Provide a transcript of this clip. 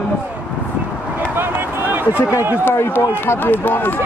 It's okay because Bury Boys had the advantage.